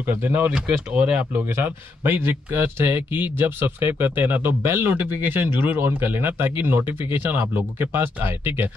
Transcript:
कर देना। और रिक्वेस्ट और है आप लोगों के साथ भाई, रिक्वेस्ट है कि जब सब्सक्राइब करते हैं ना तो बेल नोटिफिकेशन जरूर ऑन कर लेना ताकि नोटिफिकेशन आप लोगों के पास आए, ठीक है।